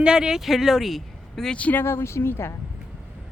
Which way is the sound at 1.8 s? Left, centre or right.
Left.